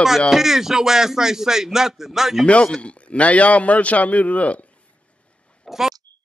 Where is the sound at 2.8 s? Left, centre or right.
Left.